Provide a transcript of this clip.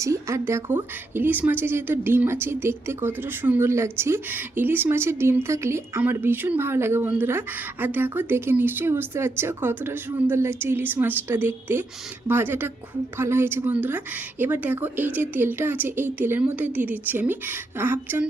আর দেখো ইলিশ মাছে যেহেতু ডিম আছে, দেখতে কতটা সুন্দর লাগছে। ইলিশ মাছের ডিম থাকলে আমার ভীষণ ভালো লাগে বন্ধুরা। আর দেখো দেখে নিশ্চয়ই বুঝতে পারছো কতটা সুন্দর লাগছে ইলিশ মাছটা দেখতে। ভাজাটা খুব ভালো হয়েছে বন্ধুরা। এবার দেখো এই যে তেলটা আছে, এই তেলের মধ্যে দিয়ে দিচ্ছি আমি হাফ চামচ।